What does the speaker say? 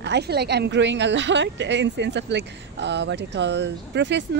I feel like I'm growing a lot in sense of like what you call professional.